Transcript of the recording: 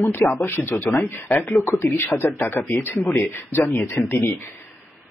প্রধানমন্ত্রী আবাস যোজনায় 1,30,000 টাকা পেয়েছেন বলে জানিয়েছেন তিনি।